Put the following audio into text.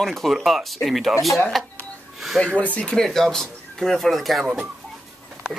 Include us, Amy Dubs. Yeah? Wait, you want to see? Come here, Dubs. Come here in front of the camera with me. Look.